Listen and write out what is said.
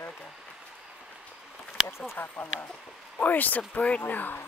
That's a top on the. Where's the bird now?